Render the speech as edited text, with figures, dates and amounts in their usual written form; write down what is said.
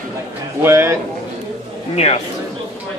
Ouais. Yes.